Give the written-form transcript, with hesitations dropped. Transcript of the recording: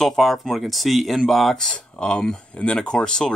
So far from what I can see, inbox, and then of course Silver.